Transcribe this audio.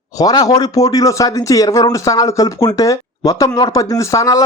హోరాహోరీ పోటీలో సాధించి 22 స్థానాలు కలుపుకుంటే మొత్తం 118 స్థానాల్లో.